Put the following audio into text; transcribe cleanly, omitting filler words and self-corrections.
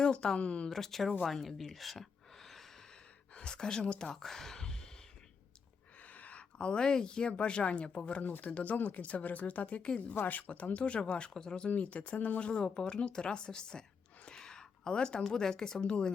Там розчарування більше. Скажімо так. Але є бажання повернути додому кінцевий результат, який важко, там дуже важко зрозуміти. Це неможливо повернути раз і все. Але там буде якесь обнулення.